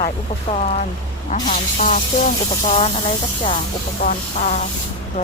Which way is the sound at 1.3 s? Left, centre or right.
Left.